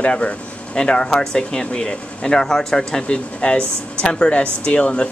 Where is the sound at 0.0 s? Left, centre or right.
Left.